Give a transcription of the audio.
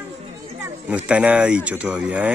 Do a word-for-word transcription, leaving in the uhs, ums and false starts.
No está nada dicho todavía, ¿eh?